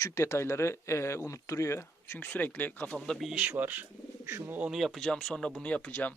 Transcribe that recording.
Küçük detayları unutturuyor. Çünkü sürekli kafamda bir iş var. Şunu onu yapacağım, sonra bunu yapacağım.